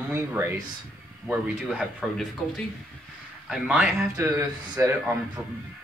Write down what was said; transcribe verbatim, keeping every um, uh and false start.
Only race where we do have pro difficulty. I might have to set it on pro-